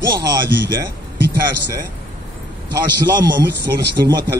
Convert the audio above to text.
Bu haliyle biterse karşılanmamış soruşturma.